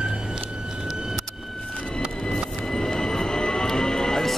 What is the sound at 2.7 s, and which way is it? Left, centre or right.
Music, centre.